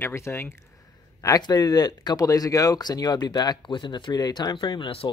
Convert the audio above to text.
Everything. I activated it a couple days ago because I knew I'd be back within the 3-day time frame, and I sold.